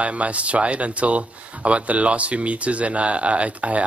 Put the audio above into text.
my stride until about the last few meters, and I